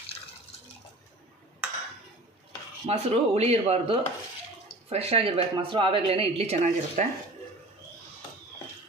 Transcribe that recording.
ಮೊಸರು ಹುಳಿ ಇರಬಾರ್ದು, ಫ್ರೆಶ್ ಆಗಿರ್ಬೇಕು ಮೊಸರು. ಆವಾಗಲೇ ಇಡ್ಲಿ ಚೆನ್ನಾಗಿರುತ್ತೆ.